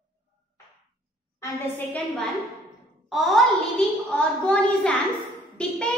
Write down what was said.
And the second one, all living organisms depend